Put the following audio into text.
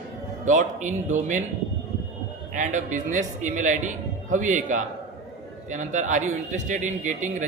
.in domain and a business email ID हवी आहे का? त्यानंतर, are you interested in getting